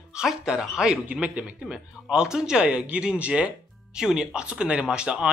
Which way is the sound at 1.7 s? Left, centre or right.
Centre.